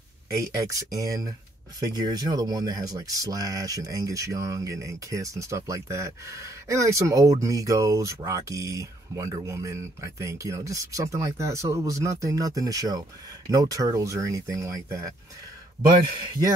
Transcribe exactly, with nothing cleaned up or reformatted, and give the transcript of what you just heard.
A X N figures, you know, the one that has like Slash and Angus Young and, and Kiss and stuff like that. And like some old Megos, Rocky, Wonder Woman, I think, you know, just something like that. So it was nothing, nothing to show. No turtles or anything like that. But yeah.